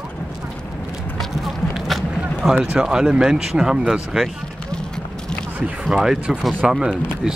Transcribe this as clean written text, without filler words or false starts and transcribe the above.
Also alle Menschen haben das Recht, sich frei zu versammeln.